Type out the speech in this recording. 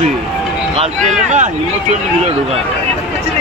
কালকে এলে না হিমচন্ডী ভিতরে ঢোকা।